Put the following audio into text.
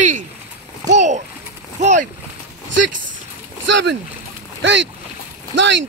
3, 4, 5, 6, 7, 8, 9.